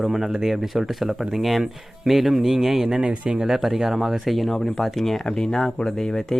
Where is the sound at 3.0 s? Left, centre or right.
Right.